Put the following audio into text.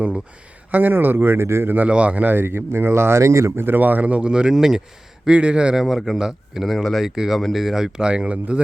അങ്ങനെയുള്ളവർക്ക് വേണ്ടിയിട്ട് ഒരു നല്ല വാഹനമായിരിക്കും. നിങ്ങൾ ആരെങ്കിലും ഇത്തരം വാഹനം നോക്കുന്നവരുണ്ടെങ്കിൽ വീഡിയോ ഷെയർ ചെയ്യാൻ മറക്കണ്ട. പിന്നെ നിങ്ങളുടെ ലൈക്ക്, കമൻറ്റ് ചെയ്ത അഭിപ്രായങ്ങൾ എന്ത്.